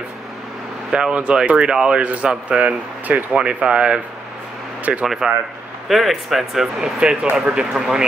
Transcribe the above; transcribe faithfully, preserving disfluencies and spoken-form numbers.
That one's like three dollars or something, two twenty-five, two twenty-five. They're expensive. If Faith will ever get her money.